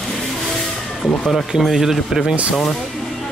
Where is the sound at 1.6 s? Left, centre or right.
Centre.